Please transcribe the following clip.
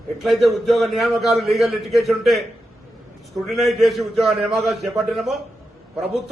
ఎట్లయితే ఉద్యోగ నియామకాలు లీగల్ లిటిగేషన్ ఉంటే స్క్రూటినైజ్ చేసి ఉద్యోగ నియామకాలు చేపట్టినామో, ప్రభుత్వం.